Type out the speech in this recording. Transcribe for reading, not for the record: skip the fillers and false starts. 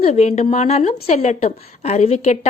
வேண்டுமானாலும் செல்லட்டும். அறிவு கெட்ட.